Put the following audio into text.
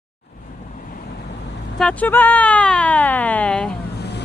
자, 출발!